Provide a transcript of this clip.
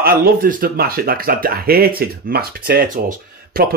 I loved instant mash it that because I hated mashed potatoes. Proper